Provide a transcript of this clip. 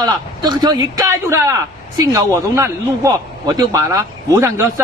了，这个车已经盖住他了。幸好我从那里路过，我就把他扶上车。